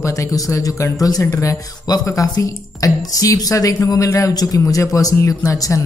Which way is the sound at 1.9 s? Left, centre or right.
Left.